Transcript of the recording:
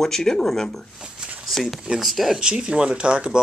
What she didn't remember. See, instead, Chief, you want to talk about.